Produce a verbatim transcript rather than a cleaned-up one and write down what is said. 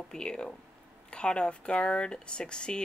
You. Caught off guard, succeed.